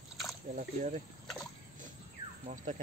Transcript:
Tilapia রে মাছটা।